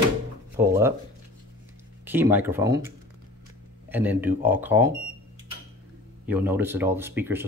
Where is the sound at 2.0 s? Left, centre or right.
Centre.